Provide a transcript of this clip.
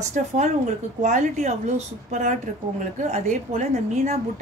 First of all உங்களுக்கு quality அவ்வளோ சூப்பராக இருக்கும் உங்களுக்கு. அதே போல் இந்த மீனா.